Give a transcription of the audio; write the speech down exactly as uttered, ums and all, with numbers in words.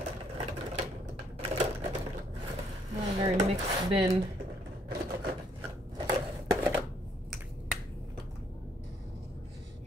Not a very mixed bin.